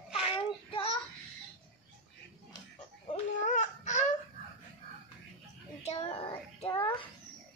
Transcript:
5, 9, 2।